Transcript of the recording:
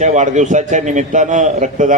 वाढदिवसाच्या निमित्तानं रक्तदान.